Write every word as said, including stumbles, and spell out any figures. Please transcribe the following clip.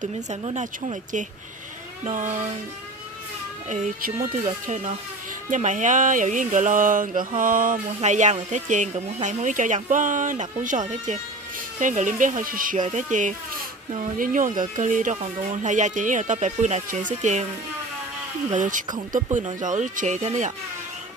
Tụi mình sáng có na chung lại chê nó chỉ muốn từ giờ chơi nó nhưng mà ha dạo yên cái lo cái ho một lại giang là thế chê cái một lại mỗi cho giang quá đã cũng giỏi thế chê thế cái linh biết hơi sửa thế chê nó như nhung cái cái đi đó còn cái một lại giang chỉ là tao phải bự là chế sẽ chê rồi chỉ không tốt bự nó rõ chế thế này ạ.